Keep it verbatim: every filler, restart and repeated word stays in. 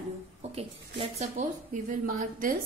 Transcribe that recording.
Okay, let's suppose we will mark this.